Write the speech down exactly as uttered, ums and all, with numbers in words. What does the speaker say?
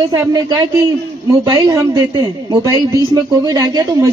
साहब ने कहा कि मोबाइल हम देते हैं, मोबाइल बीच में कोविड आ गया तो।